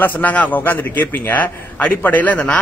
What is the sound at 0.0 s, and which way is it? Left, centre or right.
A man's voice, centre.